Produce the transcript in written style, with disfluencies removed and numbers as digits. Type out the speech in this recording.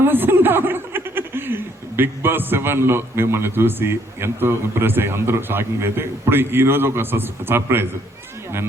Big boss 7లో మిమ్మల్ని చూసి ఎంతో ఇంప్రెస్ అయ్యి అందరూ షాకింగ్ అయితే, ఇప్పుడు ఈ రోజు ఒక సర్ప్రైజ్. నిన్న.